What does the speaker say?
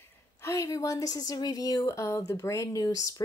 Hi everyone, this is a review of the brand new